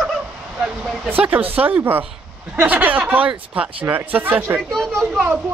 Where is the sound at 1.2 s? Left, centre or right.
Right.